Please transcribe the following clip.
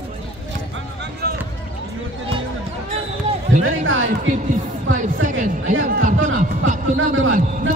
Remaining time, 55 seconds. Ayan, Cardona, back to number 1.